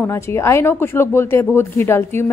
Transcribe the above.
होना चाहिए। I know कुछ लोग बोलते हैं बहुत घी डालती हूँ।